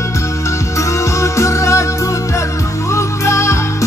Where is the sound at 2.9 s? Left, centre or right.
Left.